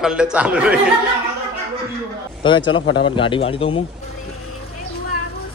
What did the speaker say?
લે ચાલુ રહી. તો ચલો ફટાફટ ગાડી વાળી દઉં હું.